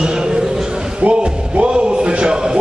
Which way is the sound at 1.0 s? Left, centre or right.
Right.